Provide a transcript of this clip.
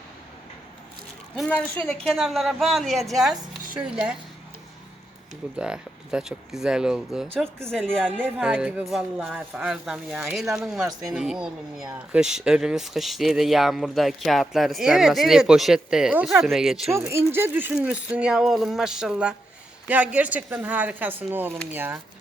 Bunları şöyle kenarlara bağlayacağız. Şöyle. Bu da çok güzel oldu. Çok güzel ya. Levha gibi vallahi Ardam ya. Helalın var senin oğlum ya. Kış önümüz kış diye de yağmurda kağıtlar ıslanmasın diye poşet de üstüne O kadar geçirdim. Çok ince düşünmüşsün ya oğlum maşallah. Ya gerçekten harikasın oğlum ya.